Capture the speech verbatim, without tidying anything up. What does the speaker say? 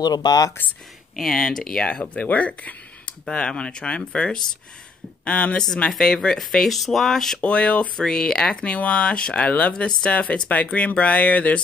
Little box, and yeah, I hope they work, but I want to try them first. Um, this is my favorite face wash, oil-free acne wash. I love this stuff. It's by Greenbrier. There's